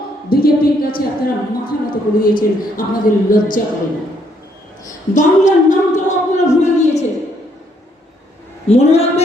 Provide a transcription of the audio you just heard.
বিজেপির কাছে আপনারা মাথা নত করে দিয়েছেন, আপনাদের লজ্জা করে না? বাংলার নামটাও আপনারা ভুলে গিয়েছেন। মনে রাখবেন।